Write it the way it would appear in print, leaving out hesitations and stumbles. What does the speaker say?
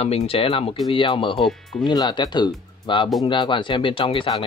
Mình sẽ làm một cái video mở hộp cũng như là test thử và bung ra các bạn xem bên trong cái sạc này.